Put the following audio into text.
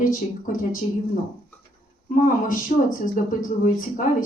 Котяче гівно. Мамо, що це? З допитливою цікавістю.